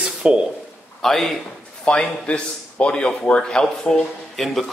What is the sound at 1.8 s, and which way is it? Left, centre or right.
Speech, centre.